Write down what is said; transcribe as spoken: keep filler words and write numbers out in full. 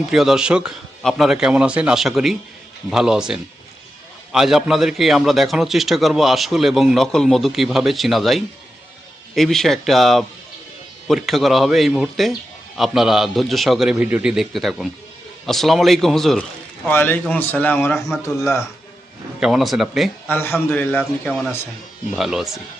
প্রিয় দর্শক, আপনারা কেমন আছেন? আশা করি ভালো আছেন। আজ আপনাদেরকে আমরা দেখানোর চেষ্টা করব আসল এবং নকল মধু কিভাবে চেনা যায়, এই বিষয়ে একটা পরীক্ষা করা হবে এই মুহূর্তে। আপনারা ধৈর্য সহকারে ভিডিওটি দেখতে থাকুন। আসসালামু আলাইকুম হুজুর। ওয়ালাইকুম আসসালাম রহমতুল্লাহ। কেমন আছেন আপনি? আলহামদুলিল্লাহ, আপনি কেমন আছেন? ভালো আছি।